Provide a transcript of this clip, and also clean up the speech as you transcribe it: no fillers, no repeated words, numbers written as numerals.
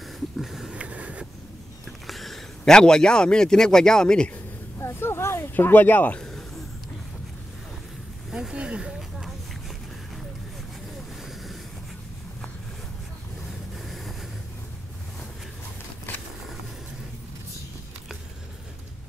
Vea, guayaba, mire, tiene guayaba, mire. Eso es guayaba. Ven, Kiki.